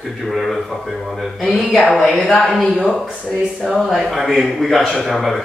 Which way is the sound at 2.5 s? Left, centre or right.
Centre.